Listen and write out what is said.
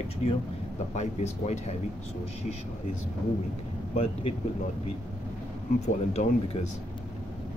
Actually, you know, the pipe is quite heavy, so shisha is moving, but it will not be fallen down because